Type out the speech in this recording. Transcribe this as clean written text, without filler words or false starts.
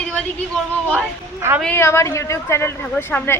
কি করবো বল? আমি আমার ইউটিউব চ্যানেল ঠাকুরের সামনে।